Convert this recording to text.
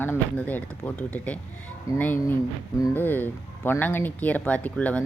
இருந்தது எடுத்து போட்டு விட்டுட்டேன். இன்னும் வந்து பொன்னாங்கண்ணி கீரை பாத்திக்குள்ளே வந்து.